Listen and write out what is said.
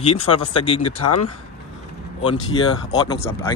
Jeden Fall was dagegen getan und hier Ordnungsamt.